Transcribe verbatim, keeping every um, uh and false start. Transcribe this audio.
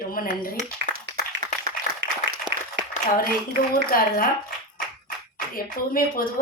ரொம்ப நன்றி. அவர் எங்கள் ஊர்க்காரர் தான். எப்போவுமே பொதுவாக.